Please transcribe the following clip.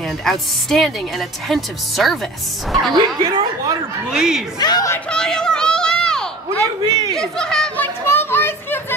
And outstanding and attentive service. Can we get our water, please? No, I told you we're all out! What do you mean? This will have like 12 ice cubes.